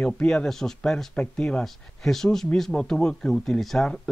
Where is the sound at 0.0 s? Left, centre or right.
Centre.